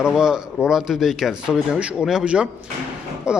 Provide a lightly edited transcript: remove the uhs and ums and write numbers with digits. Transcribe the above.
Araba rolantideyken stop ediyormuş. Onu yapacağım. Ondan